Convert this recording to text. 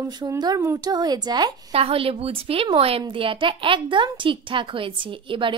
সুন্দর মুঠো হয়ে যায়, তাহলে বুঝবে ময়াম দেয়াটা একদম ঠিকঠাক হয়েছে। এবারে